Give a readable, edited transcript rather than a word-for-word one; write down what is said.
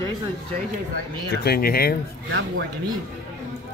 JJ's like, man, Did you clean your hands? That boy can eat.